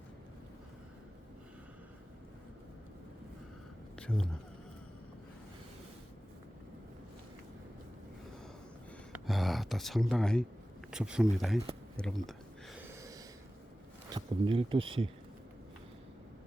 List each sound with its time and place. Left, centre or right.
3.9 s a sound: centre
9.2 s speech: centre
14.1 s speech: centre